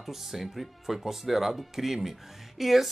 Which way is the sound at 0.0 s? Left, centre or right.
Centre.